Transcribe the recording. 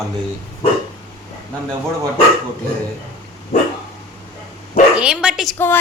నన్ను ఎవడు పట్టించుకోవట్లే. ఏం పట్టించుకోవాలి?